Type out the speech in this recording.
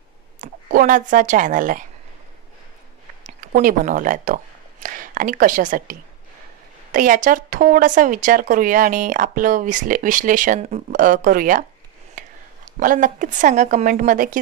कोणाचा चॅनल आहे, कुणी बनवला आहे तो आणि कशासाठी? तर याच्यावर थोडासा विचार करूया आणि आपलं विश्लेषण करूया. मला नक्कीच सांगा कमेंटमध्ये की.